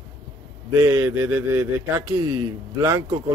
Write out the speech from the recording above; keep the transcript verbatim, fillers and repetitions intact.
de, de, de, de, de caqui blanco.